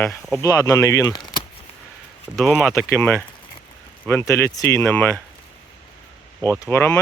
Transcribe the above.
Обладнаний він двома такими вентиляційними отворами.